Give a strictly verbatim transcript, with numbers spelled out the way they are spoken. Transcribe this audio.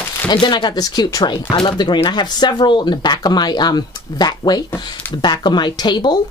And then I got this cute tray. I love the green. I have several in the back of my, um, that way, the back of my table.